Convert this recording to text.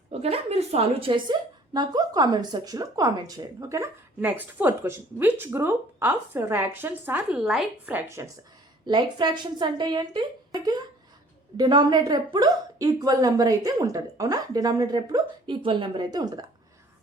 ఓకేనా? మీరు సాల్వ్ చేసి నాకు కామెంట్ సెక్షన్లో కామెంట్ చేయండి, ఓకేనా? Next fourth question, which group of fractions are like fractions? Like fractions అంటే ఏంటి? డినామినేటర్ ఎప్పుడు ఈక్వల్ నెంబర్ అయితే ఉంటుంది, అవునా? డినామినేటర్ ఎప్పుడు ఈక్వల్ నెంబర్ అయితే ఉంటుంది.